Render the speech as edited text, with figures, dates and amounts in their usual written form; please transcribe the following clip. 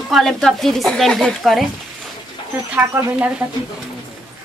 कल तब दीदी से जाइम भेंट करे तो थाकल भइल लागता।